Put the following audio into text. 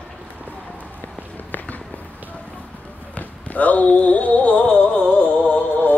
الله.